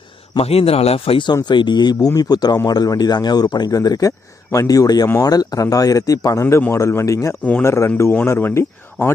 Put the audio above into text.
மகேந்திராவில் 575 DI Bhoomiputra model வண்டி தாங்க விற்பனைக்கு வந்திருக்கு. வண்டியுடைய மாடல் 2012 மாடல் வண்டிங்க. ஓனர் ரெண்டு ஓனர் வண்டி.